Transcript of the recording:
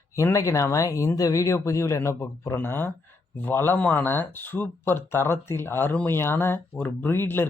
இன்றைக்கி நாம் இந்த வீடியோ பதிவில் என்ன பார்க்க போகிறோன்னா, வளமான சூப்பர் தரத்தில் அருமையான ஒரு ப்ரீடில்.